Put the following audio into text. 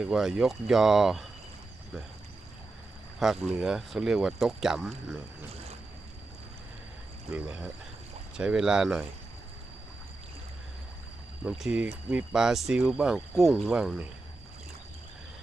ยกว่ายกยอ นะ ภาคเหนือเขาเรียกว่าตกจ๋ำ นี่นะฮะ ใช้เวลาหน่อย บางทีมีปลาซิวบ้างกุ้งบ้างนี่